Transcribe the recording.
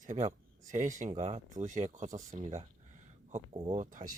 새벽 3시인가 2시에 걷었습니다. 걷고 다시.